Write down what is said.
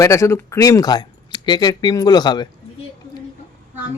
এটা শুধু ক্রিম খায়, কেকের ক্রিমগুলো খাবে।